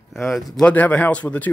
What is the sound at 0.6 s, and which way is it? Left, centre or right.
Speech, left.